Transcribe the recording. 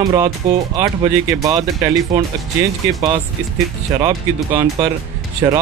रात को 8 बजे के बाद टेलीफोन एक्सचेंज के पास स्थित शराब की दुकान पर शराब।